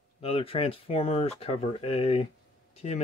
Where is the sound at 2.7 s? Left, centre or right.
Left.